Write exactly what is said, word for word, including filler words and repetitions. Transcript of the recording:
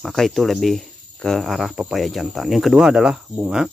Maka itu lebih ke arah pepaya jantan. Yang kedua adalah bunga.